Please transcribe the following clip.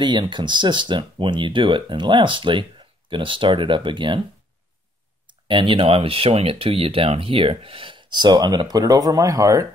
And consistent when you do it. And lastly, I'm going to start it up again. And, you know, I was showing it to you down here. So I'm going to put it over my heart.